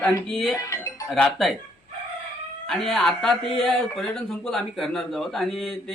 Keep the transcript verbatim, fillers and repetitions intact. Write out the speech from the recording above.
आणखी राहत आहेत आणि आता ते पर्यटन संकुल आम्ही करणार आहोत आणि ते.